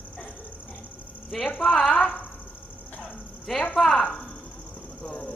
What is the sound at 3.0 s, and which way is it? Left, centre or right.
Dog, centre.